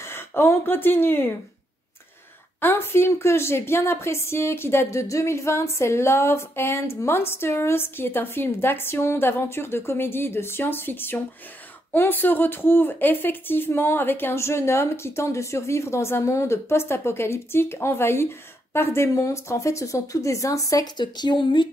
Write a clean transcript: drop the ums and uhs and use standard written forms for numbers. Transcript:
On continue. Un film que j'ai bien apprécié, qui date de 2020, c'est Love and Monsters, qui est un film d'action, d'aventure, de comédie, de science-fiction. On se retrouve effectivement avec un jeune homme qui tente de survivre dans un monde post-apocalyptique envahi par des monstres. En fait, ce sont tous des insectes qui ont muté.